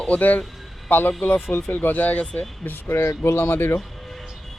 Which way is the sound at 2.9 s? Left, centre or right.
Left.